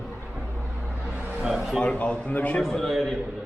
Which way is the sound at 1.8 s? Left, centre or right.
Left.